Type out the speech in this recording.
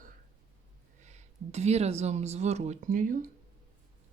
Дві разом з зворотньою.